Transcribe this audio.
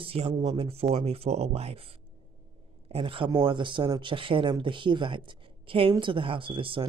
Young woman for me for a wife. And Hamor the son of Shechem the Hivite came to the house of his son.